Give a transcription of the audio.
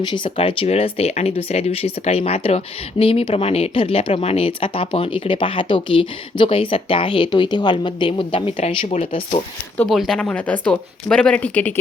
दिवशी सकाळची वेळ असते आणि दुसऱ्या दिवशी सकाळी मात्र नेहमीप्रमाणे ठरल्याप्रमाणेच आता आपण इकडे पाहतो की जो काही सत्या आहे तो इथे हॉलमध्ये मुद्दाम मित्रांशी बोलत असतो. तो बोलताना म्हणत असतो, बरं बरं, ठीक आहे ठीक आहे.